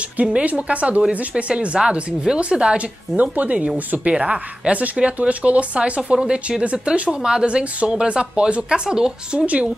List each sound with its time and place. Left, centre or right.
0.2 s speech: right
1.8 s speech: right
3.2 s speech: right
4.1 s speech: right
6.9 s speech: centre